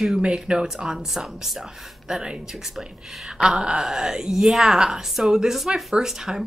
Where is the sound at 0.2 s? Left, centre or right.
Centre.